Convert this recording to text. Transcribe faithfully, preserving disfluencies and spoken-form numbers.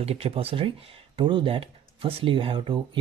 Git repository. To do that, firstly you have to